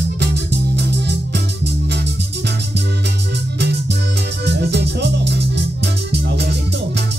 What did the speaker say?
Eso es todo, abuelito.